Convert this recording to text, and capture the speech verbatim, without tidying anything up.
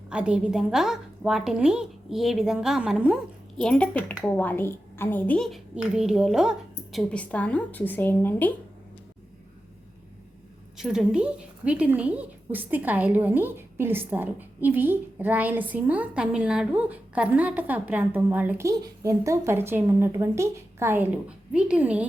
అదేవిధంగా వాటిని ఏ విధంగా మనము ఎండ పెట్టుకోవాలి అనేది ఈ వీడియోలో చూపిస్తాను, చూసేయండి. చూడండి, వీటిని ఉస్తికాయలు అని పిలుస్తారు. ఇవి రాయలసీమ, తమిళనాడు, కర్ణాటక ప్రాంతం వాళ్ళకి ఎంతో పరిచయం ఉన్నటువంటి కాయలు. వీటిని.